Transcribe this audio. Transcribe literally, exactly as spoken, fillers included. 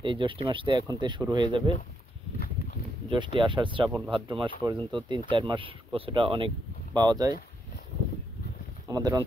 এই জ্যৈষ্ঠ মাসতে এখন থেকে শুরু হয়ে যাবে। জ্যৈষ্ঠী, আষাঢ়, শ্রাবণ, ভাদ্র মাস পর্যন্ত তিন চার মাস কচুটা অনেক পাওয়া যায় আমাদের।